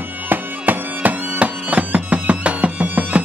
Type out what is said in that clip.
(no speech)